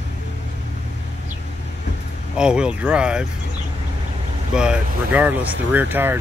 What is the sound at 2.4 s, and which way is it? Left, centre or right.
Speech, centre.